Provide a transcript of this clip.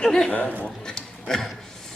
네, 뭐.